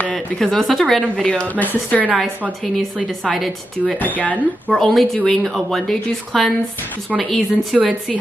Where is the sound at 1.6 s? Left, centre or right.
Left.